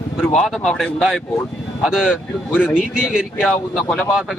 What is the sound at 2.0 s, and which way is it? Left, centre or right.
Speech, left.